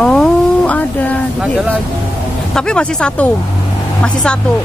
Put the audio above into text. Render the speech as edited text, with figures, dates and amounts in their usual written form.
Oh, ada. Ada lagi. Tapi masih satu. Masih satu.